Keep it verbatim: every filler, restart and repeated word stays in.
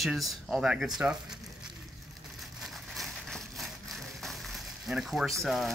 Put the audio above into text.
All that good stuff. And of course, uh,